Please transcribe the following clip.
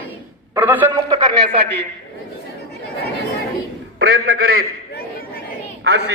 प्रदूषणमुक्त करण्यासाठी प्रयत्न करेल अशी.